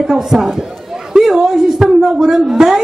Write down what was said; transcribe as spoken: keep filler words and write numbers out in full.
Calçada. E hoje estamos inaugurando dez.